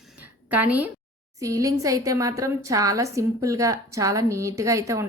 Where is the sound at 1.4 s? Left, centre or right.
Centre.